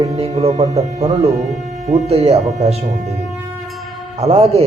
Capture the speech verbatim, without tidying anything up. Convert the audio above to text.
పెండింగ్లో పడ్డ పనులు పూర్తయ్యే అవకాశం ఉంది. అలాగే.